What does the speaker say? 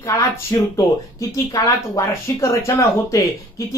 काळात शिरतो, किती काळात वार्षिक रचना होते, किती.